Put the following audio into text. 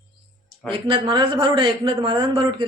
एकनाथ महाराज भारूड आहे, एकनाथ महाराजांनी भारूड केलं.